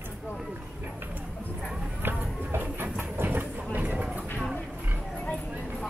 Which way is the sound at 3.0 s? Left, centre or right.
Right.